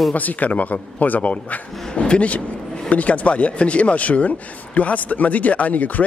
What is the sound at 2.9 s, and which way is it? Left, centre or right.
Speech, left.